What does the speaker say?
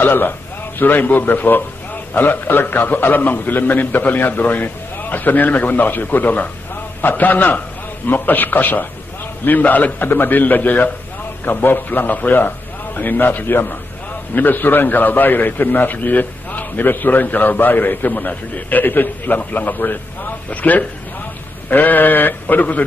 Ala la sura in b'o bɛɛ fɔ. Ala k'a fɔ Ala mankutulen bɛ ni dafalenya dɔrɔn ye, a saniyalen bɛ ka bɔ nagasi ko dɔ ma. A tannan, mukashkasha, min bɛ ala adamaden lajɛya ka bɔ filankafoya ani nafigiya ma. N'i bɛ sura in kalan, o b'a yira i tɛ nafigi ye. N'i bɛ sura in kalan, o b'a yira i tɛ munafigi ye, i tɛ filankafo ye, parce que o de kosɔn.